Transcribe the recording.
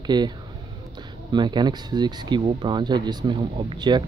कि mechanics physics की वो ब्रांच है जिसमें हम ऑब्जेक्ट।